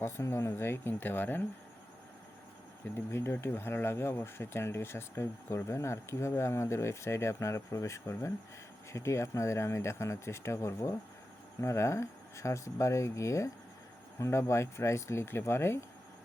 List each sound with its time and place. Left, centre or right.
0.0 s speech: left
2.9 s speech: left